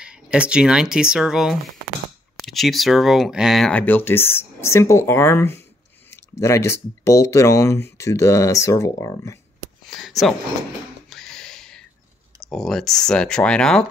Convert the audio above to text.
SG90 servo, a cheap servo, and I built this simple arm that I just bolted on to the servo arm. So let's try it out.